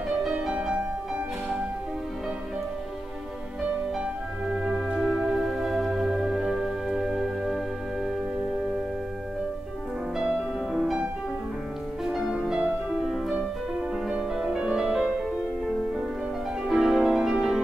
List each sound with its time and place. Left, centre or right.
0.3 s music: centre
4.7 s music: centre
10.1 s music: centre
12.0 s music: centre
16.6 s music: centre